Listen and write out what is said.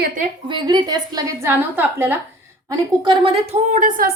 येते, वेगळी टेस्ट लगेच जाणवतं आपल्याला. आणि कुकरमध्ये थोडंसं.